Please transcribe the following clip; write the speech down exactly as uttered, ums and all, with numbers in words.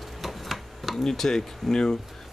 And you take new